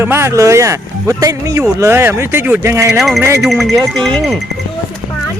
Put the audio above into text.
มากเลยอ่ะว่าเต้นไม่หยุดเลยอ่ะไม่รู้จะหยุดยังไงแล้วแม่ยุงมันเยอะจริง ดูสิป้า